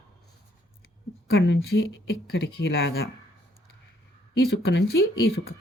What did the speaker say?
ఇక్కడ నుంచి ఇక్కడికి ఇలాగా, ఈ చుక్క నుంచి ఈ చుక్క.